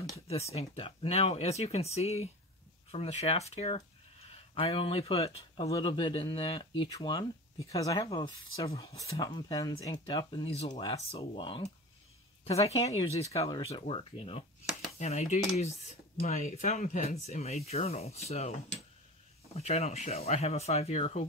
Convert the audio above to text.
This inked up. Now, as you can see from the shaft here, I only put a little bit in that each one because I have several fountain pens inked up and these will last so long because I can't use these colors at work, you know. And I do use my fountain pens in my journal, so, which I don't show. I have a 5-year